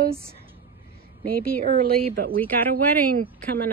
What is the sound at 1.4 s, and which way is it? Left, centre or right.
Speech, right.